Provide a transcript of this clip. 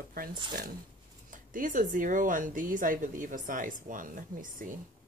Princeton. These are 0 and these I believe are size 1. Let me see.